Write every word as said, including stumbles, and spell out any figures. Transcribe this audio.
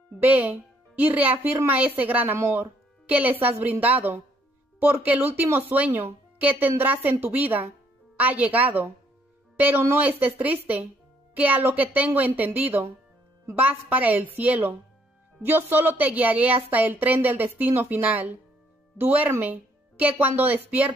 Ve y reafirma ese gran amor que les has brindado, porque el último sueño que tendrás en tu vida ha llegado. Pero no estés triste, que a lo que tengo entendido, vas para el cielo. Yo solo te guiaré hasta el tren del destino final. Duerme, que cuando despiertes